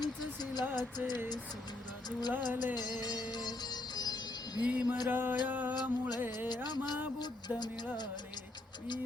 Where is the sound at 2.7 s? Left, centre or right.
Left.